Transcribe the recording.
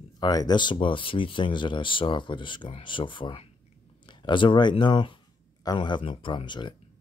Alright, that's about three things that I saw with this gun so far. As of right now, I don't have no problems with it.